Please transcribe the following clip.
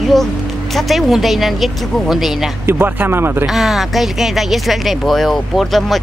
यो सधैँ हुँदैन, यतिको हुँदैन। यो बर्खामा मात्रै? कहिले काहीँ त यसपालि चाहिँ भयो, पोहोर त म।